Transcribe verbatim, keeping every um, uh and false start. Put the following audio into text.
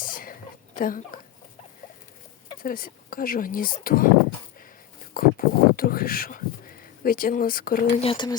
Так. Зараз я покажу гніздо. Таку пуху трохи що витягнула з кроленятами.